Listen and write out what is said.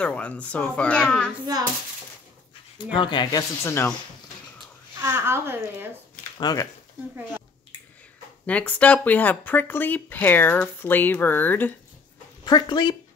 Ones so far. Yeah. No. Okay, I guess it's a no. I'll go. Okay. Okay. Next up, we have prickly pear flavored prickly.